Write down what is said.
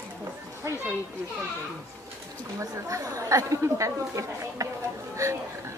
大将いいって言ったでしょ。小松さん、みんな見てる。